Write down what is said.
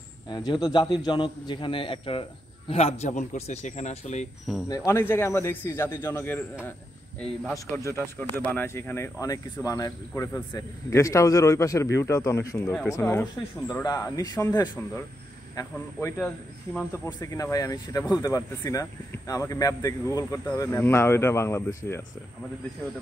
যেহেতু জাতির জনক যেখানে একটা রাত যাপন করছে, সেখানে আসলে অনেক জায়গায় আমরা দেখছি জাতির জনকের এই ভাস্কর্য টাস্কর্য বানায়, সেখানে অনেক কিছু বানায় করে ফেলছে। গেস্ট হাউসের ওই পাশের ভিউটাও তো অনেক সুন্দর, পেছনে অবশ্যই সুন্দর, ওটা নিঃসন্দেহে সুন্দর। এখন ওইটা সীমান্ত পড়ছে কিনা ভাই আমি সেটা বলতে পারতেছি না, আমাকে ম্যাপ দেখে গুগল করতে হবে। ম্যাপ না, ওইটা বাংলাদেশেই আছে, আমাদের দেশে হতে।